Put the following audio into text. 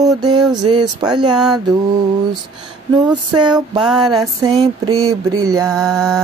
Deus espalhados no céu para sempre brilhar.